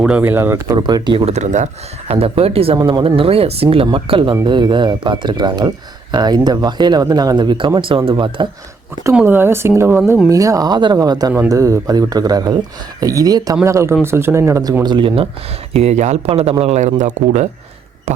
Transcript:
ஊடகவியலாளருக்கு ஒரு பேட்டியை கொடுத்திருந்தார். அந்த பேட்டி சம்மந்தம் வந்து நிறைய சிங்கள மக்கள் வந்து இதை பார்த்துருக்குறாங்க. இந்த வகையில் வந்து நாங்கள் அந்த கமெண்ட்ஸை வந்து பார்த்தா முற்று முழுதாக சிங்களவர் வந்து மிக ஆதரவாகத்தான் வந்து பதிவிட்டிருக்கிறார்கள். இதே தமிழர்கள்னு சொல்லி சொன்னால் என்ன நடந்திருக்கும்னு சொல்லி சொன்னால், இதே யாழ்ப்பாண தமிழர்களாக இருந்தால் கூட.